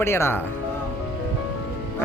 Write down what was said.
പണിയാടാ.